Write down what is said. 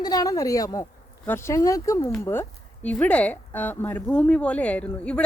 എന്തിനാണെന്നറിയാമോ? വർഷങ്ങൾക്ക് മുമ്പ് ഇവിടെ മരുഭൂമി പോലെയായിരുന്നു. ഇവിടെ.